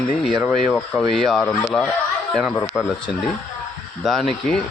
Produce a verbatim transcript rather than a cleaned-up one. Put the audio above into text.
ఇరవై ఒక్క వెయ్యి ఆరు వందల ఎనభై రూపాయలు వచ్చింది. దానికి.